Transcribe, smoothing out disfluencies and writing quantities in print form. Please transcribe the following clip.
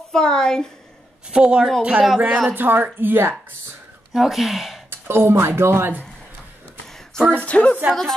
Fine. Full art Tyranitar EX. Okay. Oh my god. First two for the